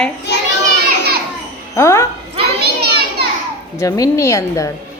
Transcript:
હા, જમીનની અંદર.